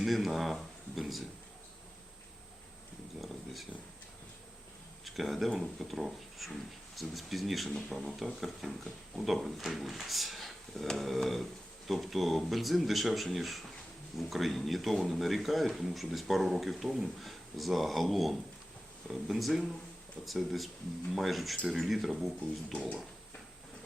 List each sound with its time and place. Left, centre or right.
0.0 s speech: centre
3.2 s a sound: centre
5.0 s speech: centre
22.7 s speech: centre